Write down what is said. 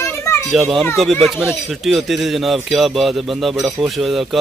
जब हमको भी बचपन में छुट्टी होती थी जनाब, क्या बात है, बंदा बड़ा खुश हो जाता।